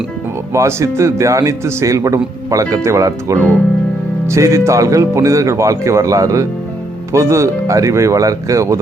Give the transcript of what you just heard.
வாசித்து தியானித்து செயல்படும் பழக்கத்தை வளர்த்துக் கொள்வோம். செய்தித்தாள்கள், புனிதர்கள் வாழ்க்கை வரலாறு பொது அறிவை வளர்க்க.